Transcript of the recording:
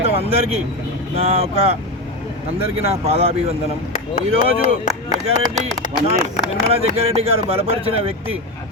అందరికీ నా పాదాభివందనం. ఈరోజు జగ్గారెడ్డి, నిర్మలా జగ్గారెడ్డి గారు బలపరిచిన వ్యక్తి.